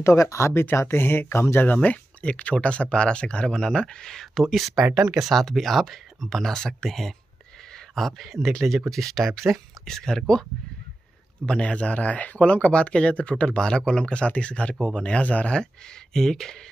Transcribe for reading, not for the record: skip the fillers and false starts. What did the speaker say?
तो अगर आप भी चाहते हैं कम जगह में एक छोटा सा प्यारा सा घर बनाना, तो इस पैटर्न के साथ भी आप बना सकते हैं। आप देख लीजिए कुछ इस टाइप से इस घर को बनाया जा रहा है। कॉलम का बात किया जाए तो टोटल 12 कॉलम के साथ इस घर को बनाया जा रहा है। 1,